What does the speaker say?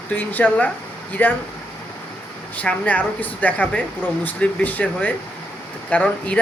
তো ইনশাল্লাহ ইরান সামনে আরও কিছু দেখাবে পুরো মুসলিম বিশ্বের হয়ে, কারণ।